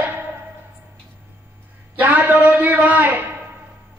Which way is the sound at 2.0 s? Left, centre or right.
Right.